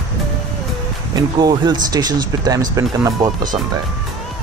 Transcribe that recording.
इनको hill stations पे time spend करना बहुत पसंद है।